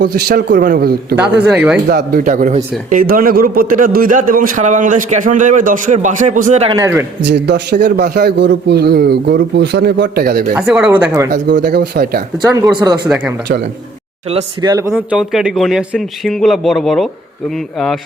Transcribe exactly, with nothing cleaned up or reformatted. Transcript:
পঁচিশ সাল কোরবানি উপযুক্ত। দাঁত হয়েছে নাকি ভাই? দাঁত দুইটা করে হয়েছে। এই ধরনের গরু প্রত্যেকটা দুই দাঁত এবং সারা বাংলাদেশ cash on delivery, দর্শকের বাসায় পৌঁছে টাকা নিয়ে আসবেন। জি, দর্শকের বাসায় গরু পৌ- গরু পৌঁছানোর পর টাকা দেবে। আজকে কটা গরু দেখাবেন? আজ গরু দেখাবো ছয়টা। তো চলুন গরু ছাড়া দর্শক দেখে আমরা। চলেন। ইনশাল্লাহ সিরিয়ালে প্রথম চমৎকার একটি গরু নিয়ে আসছেন, শিংগুলা বড় বড় এবং আহ,